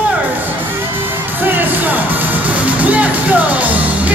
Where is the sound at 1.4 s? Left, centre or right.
Right.